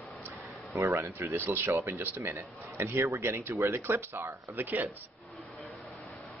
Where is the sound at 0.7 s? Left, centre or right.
Right.